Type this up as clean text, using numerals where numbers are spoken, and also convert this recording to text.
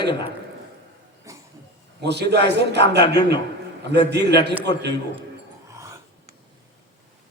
না। মসজিদে আইসেন কান্দার জন্য, আমরা দিলটা ঠিক করতে হইব।